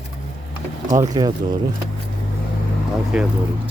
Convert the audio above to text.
Arkaya doğru. Arkaya doğru.